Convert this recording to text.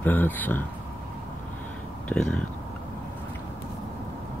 Birds, so do that.